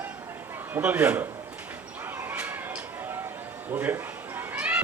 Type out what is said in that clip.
Photo తీయాలి. Okay.